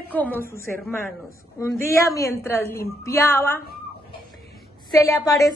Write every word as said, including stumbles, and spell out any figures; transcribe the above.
Como sus hermanos. Un día, mientras limpiaba, se le apareció.